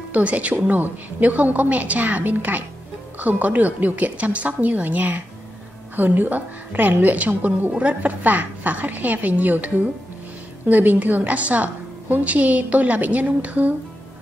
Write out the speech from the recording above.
Tôi sẽ trụ nổi nếu không có mẹ cha ở bên cạnh, không có được điều kiện chăm sóc như ở nhà. Hơn nữa, rèn luyện trong quân ngũ rất vất vả và khắt khe về nhiều thứ. Người bình thường đã sợ, huống chi tôi là bệnh nhân ung thư.